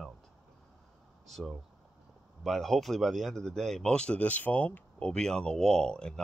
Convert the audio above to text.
So hopefully by the end of the day, most of this foam will be on the wall and